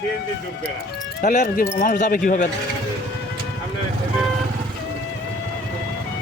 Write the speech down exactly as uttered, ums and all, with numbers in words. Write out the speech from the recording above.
CNG ঢুকবে না। তাহলে আর কি মানুষ যাবে কীভাবে? আপনার।